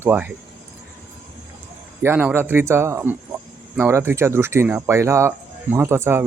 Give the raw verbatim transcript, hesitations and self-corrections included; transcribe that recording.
आहे. या नवरात्रीचा नवरात्रीच्या दृष्टीनं पहिला महत्त्वाचा.